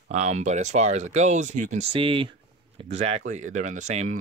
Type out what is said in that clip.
But as far as it goes, you can see exactly they're in the same